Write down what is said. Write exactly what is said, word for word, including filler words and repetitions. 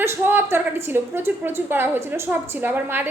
সব তরকারি ছিল, প্রচুর প্রচুর করা হয়েছিল, সব ছিল। আবার মা।